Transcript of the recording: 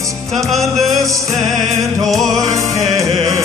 To understand or care.